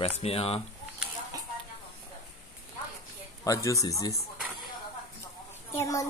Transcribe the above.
Breast milk, huh? What juice is this? Lemon.